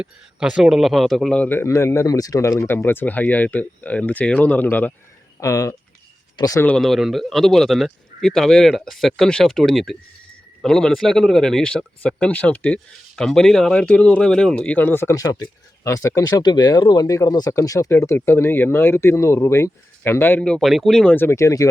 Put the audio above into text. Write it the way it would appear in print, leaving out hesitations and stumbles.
കാസർഗോഡുള്ള ഭാഗത്തൊക്കെയുള്ളവർ എന്നെ എല്ലാവരും വിളിച്ചിട്ടുണ്ടായിരുന്നു. ടെമ്പറേച്ചർ ഹൈ ആയിട്ട് എന്ത് ചെയ്യണമെന്ന് അറിഞ്ഞുകൂടാതെ പ്രശ്നങ്ങൾ വന്നവരുണ്ട്. അതുപോലെ തന്നെ ഈ തവേരയുടെ സെക്കൻഡ് ഷാഫ്റ്റ് ഒടിഞ്ഞിട്ട് നമ്മൾ മനസ്സിലാക്കേണ്ട ഒരു കാര്യമാണ്, ഈ സെക്കൻഡ് ഷാഫ്റ്റ് കമ്പനിയിൽ 6100 രൂപ വിലയുള്ളൂ ഈ കാണുന്ന സെക്കൻഡ് ഷാഫ്റ്റ്. ആ സെക്കൻഡ് ഷാഫ്റ്റ് വേറൊരു വണ്ടി കിടന്ന സെക്കൻഡ് ഷാഫ്റ്റ് എടുത്ത് ഇട്ടതിന് 8200 രൂപയും 2000 രൂപ പണിക്കൂലിയും വാങ്ങിച്ച മെക്കാനിക്ക്.